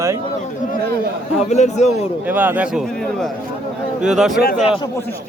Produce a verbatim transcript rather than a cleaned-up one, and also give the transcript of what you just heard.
ভাই। এবার দেখো প্রিয় দর্শক।